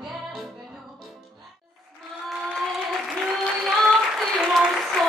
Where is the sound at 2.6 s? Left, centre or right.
Centre.